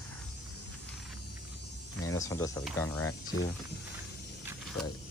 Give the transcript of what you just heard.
Man, this one does have a gun rack too. But